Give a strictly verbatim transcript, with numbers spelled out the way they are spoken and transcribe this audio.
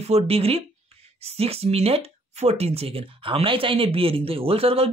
Four degree six minute fourteen second. हामीलाई चाहिने bearing त होल सर्कल।